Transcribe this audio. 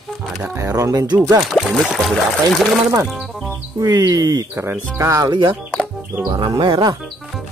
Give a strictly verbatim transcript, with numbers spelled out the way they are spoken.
Ada Iron Man juga. Ini superhero Avenger teman-teman. Wih, keren sekali ya. Berwarna merah.